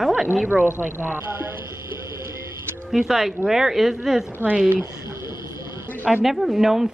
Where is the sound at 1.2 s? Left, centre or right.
Right.